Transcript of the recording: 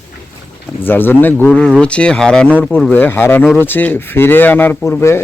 যার জন্যে গরুর রুচি হারানোর পূর্বে, হারানো রুচি ফিরে আনার পূর্বে।